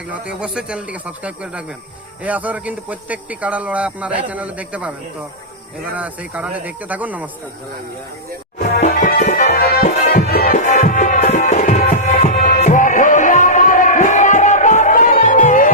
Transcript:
অতি অবশ্যই চ্যানেলটিকে সাবস্ক্রাইব করে রাখবেন। এই আসরে কিন্তু প্রত্যেকটি কাড়া লড়াই আপনারা এই চ্যানেলে দেখতে পাবেন। তো এবারে সেই কাড়াটি দেখতে থাকুন। নমস্কার।